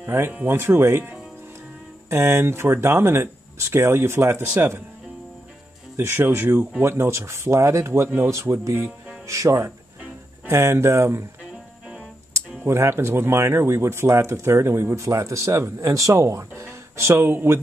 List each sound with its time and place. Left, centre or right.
0.0 s speech: right
5.9 s speech: right
12.6 s speech: right
17.2 s speech: right